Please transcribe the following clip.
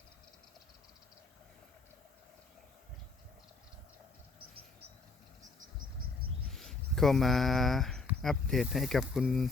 ก็มา อัปเดตให้กับคุณ